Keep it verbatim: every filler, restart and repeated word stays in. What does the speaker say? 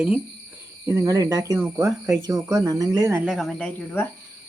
ഇനി ഇത് നിങ്ങൾ ഉണ്ടാക്കി നോക്കുക, കഴിച്ച് നോക്കുക. നന്നെങ്കിൽ നല്ല കമൻറ്റായിട്ട് ഇടുക.